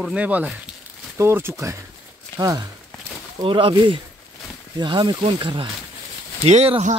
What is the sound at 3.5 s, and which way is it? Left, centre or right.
Speech, right.